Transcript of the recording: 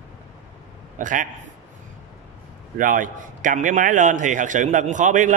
Nó khác. Rồi cầm cái máy lên thì thật sự chúng ta cũng khó biết lắm.